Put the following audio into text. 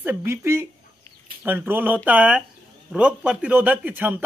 से BP control होता है, रोग प्रतिरोधक की क्षमता।